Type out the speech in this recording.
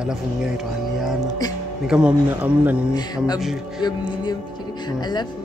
Alafu mwingine anaitwa Aliana. Ni kama hamna nini, hamjui. Nini mfikiri. Alafu.